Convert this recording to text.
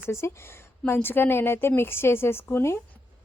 మంచిగా నేనైతే మిక్స్ చేసేసుకుని.